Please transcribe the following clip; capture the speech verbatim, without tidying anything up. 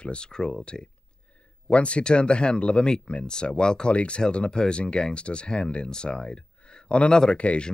Cruelty. Once he turned the handle of a meat mincer while colleagues held an opposing gangster's hand inside. On another occasion,